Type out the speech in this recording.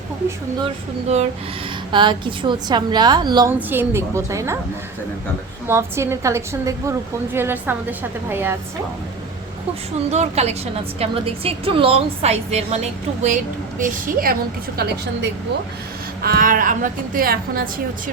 খুবই সুন্দর সুন্দর কিছু হচ্ছে আমরা লং চেইন দেখবো, তাই না? চেনের কালেকশন। মপ চেনের কালেকশন দেখবো। রূপম জুয়েলার্স আমাদের সাথে ভাইয়া আছে। খুব সুন্দর কালেকশন আজকে আমরা দেখছি, একটু লং সাইজের, মানে একটু ওয়েট বেশি এমন কিছু কালেকশন দেখবো। আর আমরা কিন্তু এখন আছি হচ্ছে।